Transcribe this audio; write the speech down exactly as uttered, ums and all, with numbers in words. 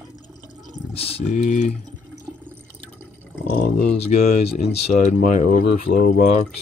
You see all those guys inside my overflow box.